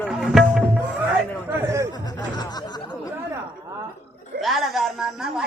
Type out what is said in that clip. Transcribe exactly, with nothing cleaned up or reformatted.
வேலைக்காரனா.